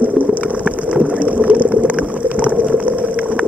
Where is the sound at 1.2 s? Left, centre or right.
Right.